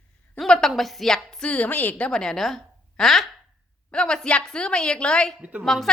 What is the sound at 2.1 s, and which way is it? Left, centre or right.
A woman's voice, centre.